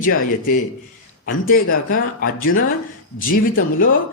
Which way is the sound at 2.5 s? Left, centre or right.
Left.